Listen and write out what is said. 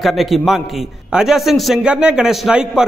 करने की मांग की। अजय सिंह सेंगर ने गणेश नाइक पर